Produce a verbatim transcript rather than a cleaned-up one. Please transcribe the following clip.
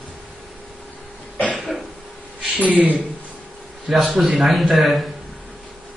Și le-a spus dinainte.